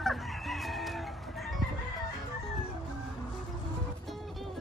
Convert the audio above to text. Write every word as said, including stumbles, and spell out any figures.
(no speech)